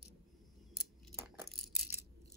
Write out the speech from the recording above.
(no speech)